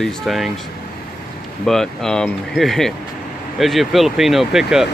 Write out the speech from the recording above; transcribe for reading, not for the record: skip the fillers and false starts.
These things. But here's your Filipino pickup.